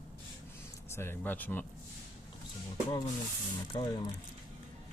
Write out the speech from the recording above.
Все, як бачимо, заблоковано, вимикаємо.